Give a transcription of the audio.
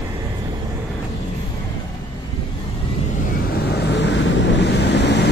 (no speech)